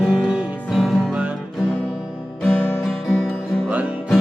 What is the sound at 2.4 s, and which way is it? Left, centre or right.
Guitar, centre.